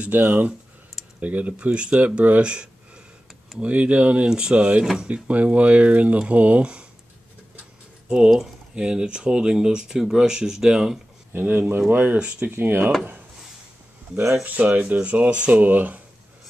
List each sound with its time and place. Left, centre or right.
0.1 s speech: right
1.2 s speech: right
8.7 s speech: centre
11.3 s speech: right
12.2 s speech: right
12.5 s speech: right
14.3 s speech: right
15.5 s speech: right